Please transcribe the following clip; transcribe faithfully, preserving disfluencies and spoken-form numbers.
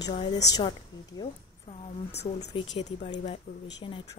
Enjoy this short video from Soul Free Kheti Bari by Urvashi, and I try.